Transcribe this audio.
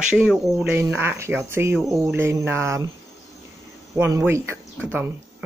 See you all in, actually I'll see you all in 1 week, because I'm